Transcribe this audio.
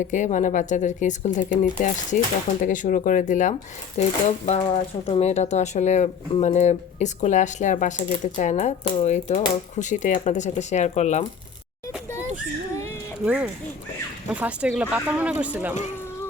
থেকে মানে বাচ্চাদেরকে স্কুল থেকে নিতে আসছি, তখন থেকে শুরু করে দিলাম। তো এই তো বাবা ছোটো মেয়েটা তো আসলে মানে স্কুলে আসলে আর বাসা যেতে চায় না, তো এই তো ওর খুশিটাই আপনাদের সাথে শেয়ার করলাম। ফার্স্টে এগুলো পাতা মনে করছিলাম।